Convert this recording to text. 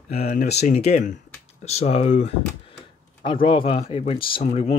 Never seen again. So I'd rather it went to someone who